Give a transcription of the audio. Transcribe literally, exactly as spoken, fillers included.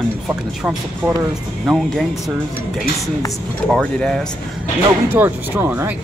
Fucking the Trump supporters, the known gangsters, Dason's retarded ass. You know, retards are strong, right?